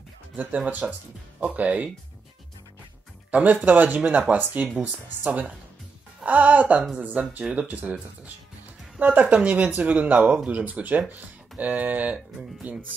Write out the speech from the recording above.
ZTM Warszawski. Okej. To my wprowadzimy na Płaskiej buspas. Co wy na to? A tam róbcie sobie, co chcecie. No tak to mniej więcej wyglądało w dużym skrócie. Więc.